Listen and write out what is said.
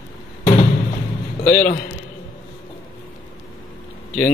Ayun o.